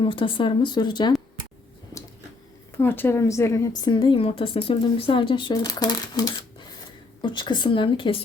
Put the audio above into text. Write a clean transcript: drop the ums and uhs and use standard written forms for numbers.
Yumurta sarımı süreceğim. Poğaçalarım üzerine hepsinde yumurtasını sürdüm. Güzelce şöyle kavrulmuş uç kısımlarını kesiyorum.